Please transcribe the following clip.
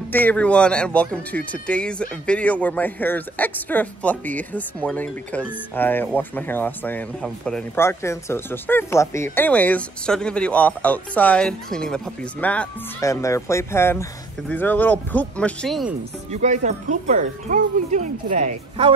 Day everyone, and welcome to today's video where my hair is extra fluffy this morning because I washed my hair last night and haven't put any product in, so it's just very fluffy. Anyways, starting the video off outside, cleaning the puppies' mats and their playpen, because these are little poop machines. You guys are poopers. How are we doing today? How